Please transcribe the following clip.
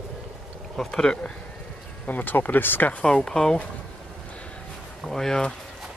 I've put it on the top of this scaffold pole. Got a